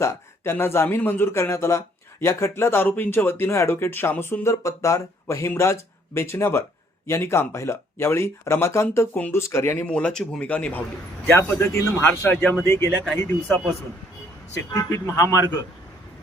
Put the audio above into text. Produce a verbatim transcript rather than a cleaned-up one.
त्यांना जामीन मंजूर करण्यात आला. या खटल्यात आरोपींच्या वतीनं ॲडव्होकेट श्यामसुंदर पत्तार व हेमराज बेचण्यावर यांनी काम पाहिलं. यावेळी रमाकांत कुंडुस्कर यांनी मोलाची भूमिका निभावली. ज्या पद्धतीनं महाराष्ट्र राज्यामध्ये गेल्या काही दिवसापासून शक्तीपीठ महामार्ग.